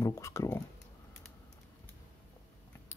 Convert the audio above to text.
Руку с крылом.